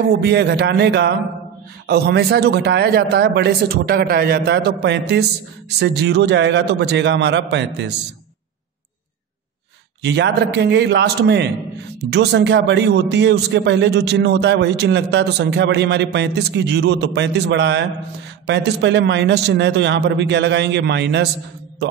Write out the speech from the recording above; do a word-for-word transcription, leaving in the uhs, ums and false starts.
वो भी है घटाने का, और हमेशा जो घटाया जाता है बड़े से छोटा घटाया जाता है, तो पैंतीस से जीरो जाएगा तो बचेगा हमारा पैंतीस। ये याद रखेंगे, लास्ट में जो संख्या बड़ी होती है उसके पहले जो चिन्ह होता है वही चिन्ह लगता है। तो संख्या बड़ी हमारी पैंतीस की जीरो, तो पैंतीस बड़ा है, पैंतीस पहले माइनस चिन्ह है तो यहाँ पर भी क्या लगाएंगे, माइनस। तो।